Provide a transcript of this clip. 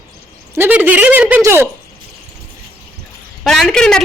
నువ్వు ఇటు తిరిగి తినిపించు వాడు. అందుకే నేను.